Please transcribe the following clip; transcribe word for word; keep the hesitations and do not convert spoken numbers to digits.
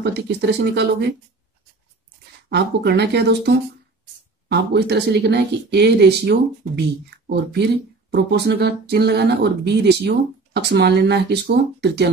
किस तरह से निकालोगे? आपको करना क्या है दोस्तों, आपको इस तरह से लिखना है कि ए रेशियो बी और फिर प्रोपोर्शनल का चिन्ह लगाना और बी रेशियो अक्ष मान लेना है किसको, तृतीय।